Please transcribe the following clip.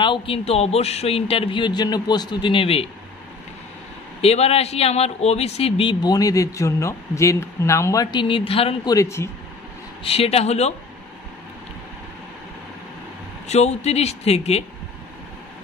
তারাও কিন্তু অবশ্যই ইন্টারভিউর জন্য প্রস্তুতি নেবে। এবার আসি আমার ওবিসি বি বোনেদের জন্য যে নাম্বারটি নির্ধারণ করেছি সেটা হলো 34 থেকে।